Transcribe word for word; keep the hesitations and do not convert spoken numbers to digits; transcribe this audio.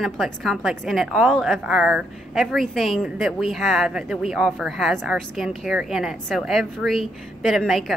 SenePlex Complex in it. All of our, everything that we have, that we offer, has our skincare in it. So every bit of makeup